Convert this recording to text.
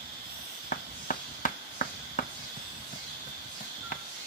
(no speech)